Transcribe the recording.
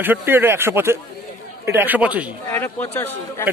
65, এটা 185, এটা 185, এটা 85।